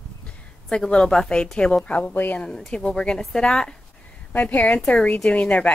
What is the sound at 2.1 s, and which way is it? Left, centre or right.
Speech, left.